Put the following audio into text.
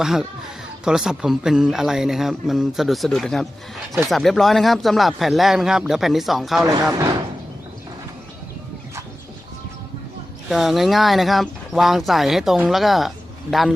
ว่า โทรศัพท์ผมเป็นอะไรนะครับ มันสะดุดสะดุดนะครับ เสร็จสับเรียบร้อยนะครับสำหรับแผ่นแรกนะครับ เดี๋ยวแผ่นที่2เข้าเลยครับ ก็ง่าย ๆนะครับ วางใส่ให้ตรงแล้วก็ดัน